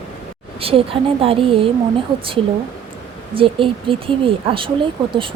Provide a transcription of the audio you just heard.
সেখানে দাঁড়িয়ে মনে হচ্ছিল যে এই পৃথিবী আসলেই কত।